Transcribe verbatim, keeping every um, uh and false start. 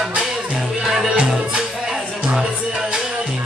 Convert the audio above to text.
Benz, we learned a little too fast and brought it to the hood.